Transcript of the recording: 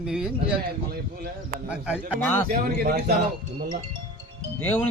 మేమేం చేయాలి? దేవుని.